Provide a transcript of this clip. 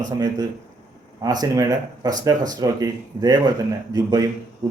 സമയത്ത് ആ സിനിമയുടെ first day first shock ഇതേപോലെ തന്നെ ജുബയും.